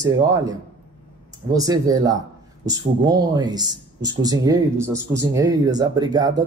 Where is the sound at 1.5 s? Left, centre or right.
Centre.